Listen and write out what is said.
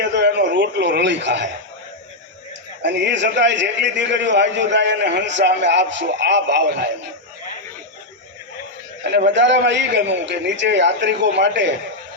તો એનો રોટલો રળી ખાય. અને એ છતાંય જેટલી દીકરીઓ હાજુ થાય એને હંસા અમે આપશું, આ ભાવના એની. અને વધારામાં એ ગમ્યું કે નીચે યાત્રિકો માટે.